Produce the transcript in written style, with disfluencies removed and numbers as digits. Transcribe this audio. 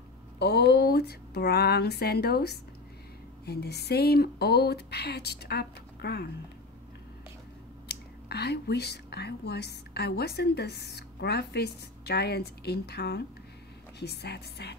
Old brown sandals and the same old patched up gown. "I wish I wasn't the scruffiest giant in town," he said.